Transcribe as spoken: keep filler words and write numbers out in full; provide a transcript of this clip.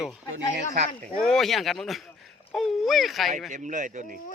ตัวนี้แห้งคัก โอ้เฮียงกันมึงดูโอ้ยไข่ ไข่เต็มเลยตัวนี้